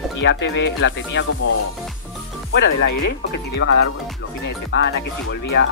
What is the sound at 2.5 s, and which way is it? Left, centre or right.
Speech, left.